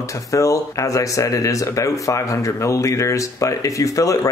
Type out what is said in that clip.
To fill, as I said, it is about 500 milliliters, but if you fill it right